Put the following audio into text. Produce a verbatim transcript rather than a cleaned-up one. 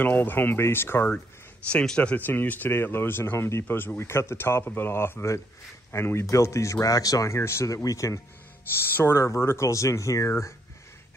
An old home base cart, same stuff that's in use today at Lowe's and Home Depots, but we cut the top of it off of it and we built these racks on here so that we can sort our verticals in here.